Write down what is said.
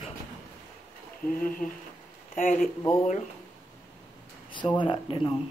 Toilet bowl. So what that you know.